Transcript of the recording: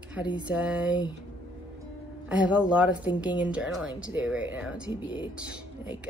How do you say? I have a lot of thinking and journaling to do right now, TBH. Like,